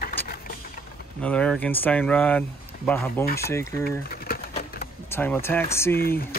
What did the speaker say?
Another Erikenstein rod, Baja Bone Shaker, Time Taxi.